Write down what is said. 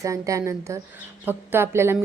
आणि त्यानंतर फक्त आपल्याला.